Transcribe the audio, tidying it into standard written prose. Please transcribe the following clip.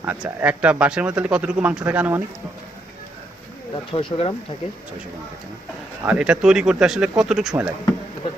আচ্ছা, একটা বাঁশের মধ্যে তাহলে কতটুকু মাংস থাকে আনুমানিক? এটা 600 গ্রাম থাকে। 600 গ্রাম থাকে না? আর এটা তৈরি করতে আসলে কতটুকু সময় লাগে? এটা।